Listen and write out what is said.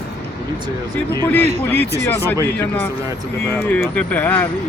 Поліція І задіяна, там поліція якісь особи, які задіяна, представляються ДБР, і да? ДБР,